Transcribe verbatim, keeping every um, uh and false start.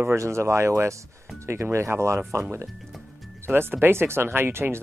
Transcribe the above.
Versions of iOS, so you can really have a lot of fun with it. So that's the basics on how you change